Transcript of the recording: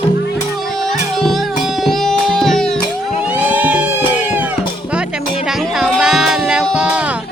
ก็จะมีทั้งชาวบ้านแล้วก็